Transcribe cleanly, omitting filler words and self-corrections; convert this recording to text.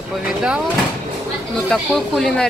Повидала, но такой кулинарии.